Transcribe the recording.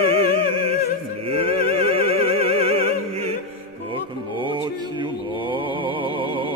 Неизменны, как ночью.